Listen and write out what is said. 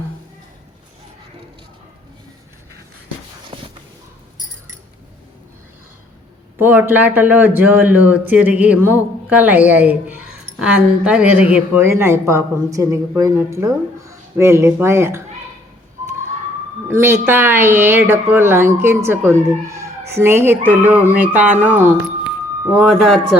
పోట్లాటలో జోళ్ళు చిరిగి ముక్కలయ్యాయి. అంతా విరిగిపోయినాయి పాపం, చినిగిపోయినట్లు వెళ్ళిపోయా. మితా ఏడుపు లంకించుకుంది. స్నేహితులు మితాను ఓదార్చారు.